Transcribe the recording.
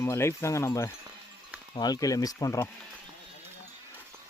நம்ம லைஃப் தாங்க நம்ம வாழ்க்கையில் மிஸ் பண்ணுறோம்.